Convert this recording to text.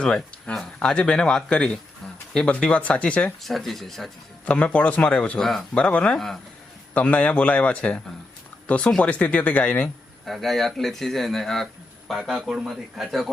ભાઈ, આજે બેને વાત કરી એ બધી વાત સાચી છે? સાચી છે, સાચી છે. તમે પડોશમાં રહો છો? હા. બરાબર ને? હા. તમને અહીંયા બોલાવ્યા છે. હા. તો શું પરિસ્થિતિ હતી ગાયની? આ ગાય આટલેથી છે ને આ પાકા કોળમાંથી કાચા.